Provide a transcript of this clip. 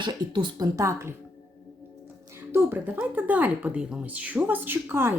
І туз пентаклів. Добре, давайте далі подивимось, що вас чекає.